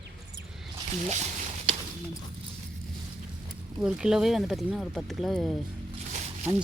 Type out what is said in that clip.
இல்லை, ஒரு கிலோவே வந்து பார்த்திங்கன்னா ஒரு 10 கிலோ 5.